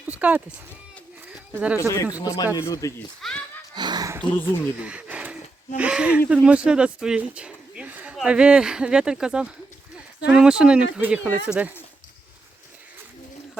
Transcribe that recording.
Спускатись. Зараз вже будемо Як нормальні спускатися. люди їсть. То розумні люди. На машині тут машина стоїть. А Віталь казав, що ми машиною не поїхали сюди.